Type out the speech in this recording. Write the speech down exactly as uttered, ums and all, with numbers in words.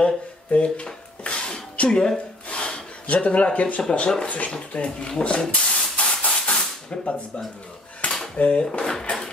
Y, czuję, że ten lakier, przepraszam, coś mi tutaj jakiś włosy wypadł z barwy. Y,